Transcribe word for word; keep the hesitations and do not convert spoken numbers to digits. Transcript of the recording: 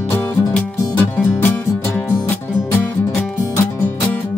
(no speech)